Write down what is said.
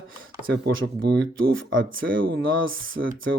Це пошук Bluetooth, а це у нас.